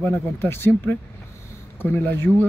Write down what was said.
Van a contar siempre con la ayuda.